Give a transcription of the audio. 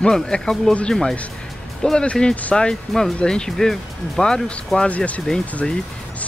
Mano, é cabuloso demais. Toda vez que a gente sai, mano, a gente vê vários quase acidentes aí.